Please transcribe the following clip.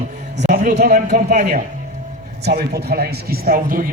Za plutonem kompania. Cały Podhalański stał w drugim.